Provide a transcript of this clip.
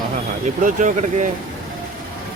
ఎప్పుడు వచ్చావు ఇక్కడికి?